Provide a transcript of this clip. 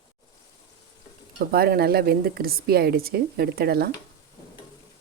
இப்போ பாருங்கள், நல்லா வெந்து கிறிஸ்பி ஆகிடுச்சு. எடுத்துடலாம்.